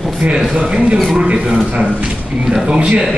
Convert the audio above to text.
국회에서 행정부를 대표하는 사람입니다. 동시에.